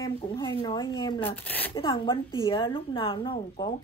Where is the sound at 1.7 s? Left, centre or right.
Centre.